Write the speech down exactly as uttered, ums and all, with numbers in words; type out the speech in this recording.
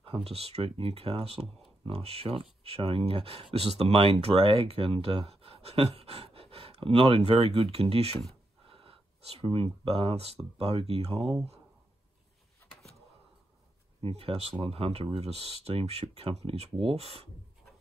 Hunter Street, Newcastle. Nice shot showing uh, this is the main drag and uh, not in very good condition. Swimming baths, the Bogey Hole. Newcastle and Hunter River Steamship Company's Wharf.